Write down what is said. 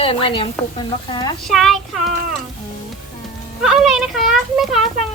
อิ้นว่าแหนมคุกมันบ่คะ ใช่ค่ะ อ๋อค่ะ เพราะอะไรนะคะแม่ค้าฟัง